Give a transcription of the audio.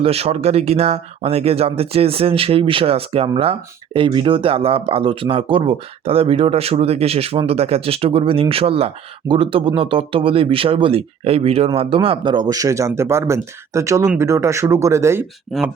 সরকারি কিনা অনেকে জানতে চেয়েছেন, সেই বিষয়ে আজকে আমরা এই ভিডিওতে আলাপ আলোচনা করব। তাহলে ভিডিওটা শুরু থেকে শেষ পর্যন্ত দেখার চেষ্টা করবেন ইনশাল্লাহ। গুরুত্বপূর্ণ তথ্য বলি, বিষয় বলি এই ভিডিওর মাধ্যমে আপনারা অবশ্যই জানতে পারবেন। তো চলুন ভিডিওটা শুরু করে দেই।